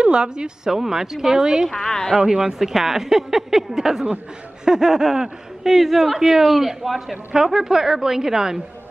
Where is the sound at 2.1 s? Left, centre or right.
Centre.